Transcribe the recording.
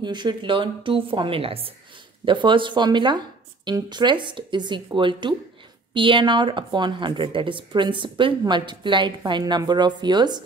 You should learn two formulas. The first formula, interest is equal to PNR upon 100, that is principal multiplied by number of years.